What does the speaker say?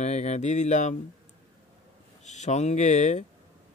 এখানে দিয়ে দিলাম। সঙ্গে।